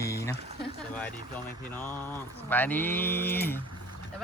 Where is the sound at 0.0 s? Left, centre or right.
Centre.